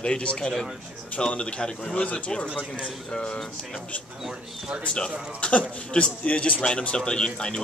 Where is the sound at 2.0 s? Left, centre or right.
Left.